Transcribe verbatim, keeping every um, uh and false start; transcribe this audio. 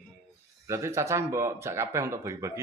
Berarti cacah mbok jak kabeh untuk bagi-bagi.